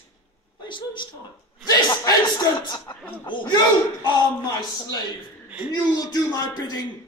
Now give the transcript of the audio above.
But it's lunchtime. This instant! You are my slave, and you will do my bidding.